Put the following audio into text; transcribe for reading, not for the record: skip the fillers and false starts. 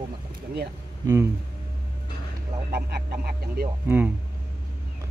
มาอย่างเงี้ย เราดำอัดดำอัดอย่างเดียว อืม